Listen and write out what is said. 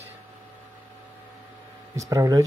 Исправлять.